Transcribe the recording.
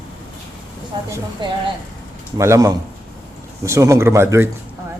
Sa atin ng parent. Malamang. Gusto mo mang graduate. Oh,